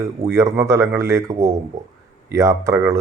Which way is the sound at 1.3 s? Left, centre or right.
Right.